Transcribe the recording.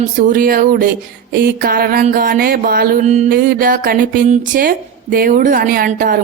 సూర్యుడే. ఈ కారణంగానే బాలునిలా కనిపించే దేవుడు అని అంటారు.